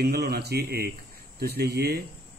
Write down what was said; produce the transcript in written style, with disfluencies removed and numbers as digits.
Single होना चाहिए एक, तो इसलिए ये।